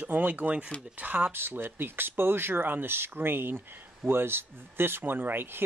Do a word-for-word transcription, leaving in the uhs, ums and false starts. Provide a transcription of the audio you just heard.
Only going through the top slit. The exposure on the screen was this one right here.